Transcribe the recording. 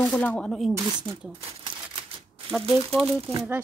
Ko lang kung ano English nito. But they call it in Russian.